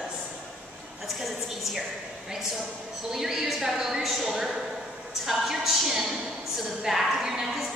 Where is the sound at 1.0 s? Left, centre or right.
Centre.